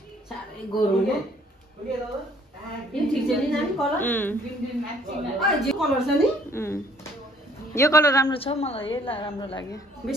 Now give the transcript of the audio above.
साह्रै गरौँ हो। यो ठिक छ नि नानी कलर? कलर छ नि। यो कलर राम्रो छ, मलाई यही राम्रो लाग्यो।